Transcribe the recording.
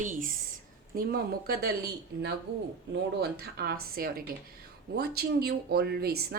Face, ನಿಮ್ಮ ಮುಖದಲ್ಲಿ ನಗು ನೋಡುವಂಥ ಆಸೆ ಅವರಿಗೆ. Watching you always.